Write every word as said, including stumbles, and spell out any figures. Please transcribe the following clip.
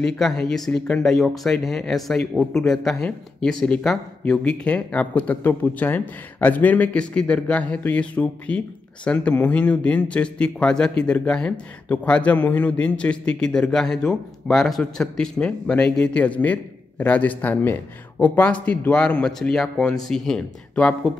Silica है, ये silicon dioxide है, S I O two रहता है, ये सिलिका यौगिक है। आपको तत्व पूछा है। अजमेर में किसकी दरगाह है? तो ये सूफी संत मोइनुद्दीन चिश्ती ख्वाजा की दरगाह है। तो ख्वाजा मोइनुद्दीन चिश्ती की दरगाह है जो बारह सौ छत्तीस में बनाई गई थी अजमेर राजस्थान में। उपास्थि द्वार मछलियाँ कौन सी हैं? तो आपको।